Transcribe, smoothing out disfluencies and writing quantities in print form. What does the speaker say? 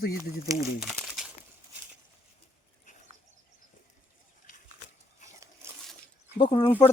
जिथं जिथं उडी बकलून पड.